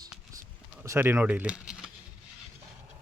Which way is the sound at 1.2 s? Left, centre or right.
Right.